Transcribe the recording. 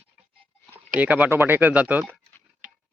एका पाठोपाठ एकच जातात.